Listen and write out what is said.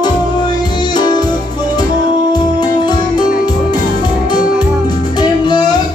Ướt bờ môi em.